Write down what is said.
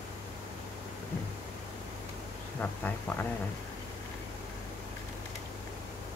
สลับซ้ายขวาได้นะ